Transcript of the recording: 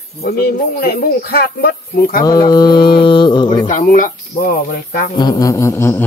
ບໍ່ມີມຸ້ງແຫຼະ ມຸ້ງຂາດໝົດ. ມຸ້ງຂາດໝົດແລ້ວ. ບໍ່ໄດ້ກາງມຸ້ງລະ. ບໍ່ໄດ້ກາງ.